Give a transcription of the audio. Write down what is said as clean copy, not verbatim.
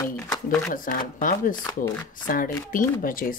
मई 2022 को 3:30 बजे।